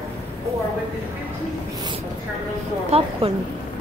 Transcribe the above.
Or within 15 feet of terminal doorway. Popcorn.